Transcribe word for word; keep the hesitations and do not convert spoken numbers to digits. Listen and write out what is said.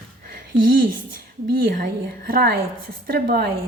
Їсть, бігає, грається, стрибає.